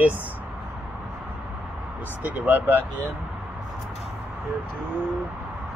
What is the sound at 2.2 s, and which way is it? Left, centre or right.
Speech, right.